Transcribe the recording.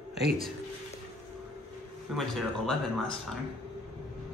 8. We went to 11 last time.